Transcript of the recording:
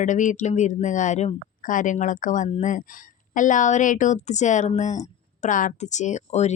വീട്ടിലും വിരുന്നുകാരും കാര്യങ്ങളൊക്കെ വന്ന് എല്ലാവരുമായിട്ട് ഒത്തുചേർന്ന് പ്രാർത്ഥിച്ച്.